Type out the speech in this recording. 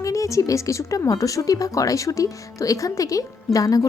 নিয়েছি বেশ কিছুটা মটরশুঁটি বা কড়াইশুঁটি। তো এখান থেকে দানাগুলো।